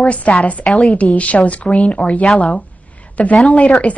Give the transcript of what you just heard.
Status LED shows green or yellow, the ventilator is